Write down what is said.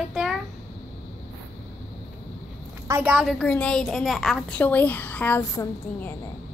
Right there. I got a grenade and it actually has something in it.